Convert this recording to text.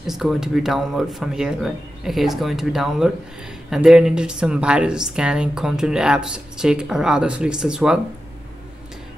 It's going to be downloaded from here, right? Okay, it's going to be downloaded, and there needed some virus scanning, content apps check, or other risks as well.